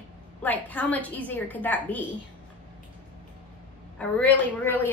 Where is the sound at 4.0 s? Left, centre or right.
Centre.